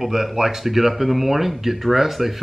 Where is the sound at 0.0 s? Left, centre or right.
Centre.